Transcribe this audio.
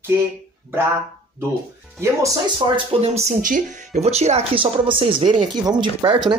Quebrado. E emoções fortes podemos sentir. Eu vou tirar aqui só para vocês verem aqui, vamos de perto, né?